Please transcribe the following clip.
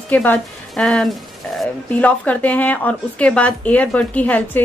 उसके बाद पील ऑफ करते हैं और उसके बाद एयरबड की हेल्प से।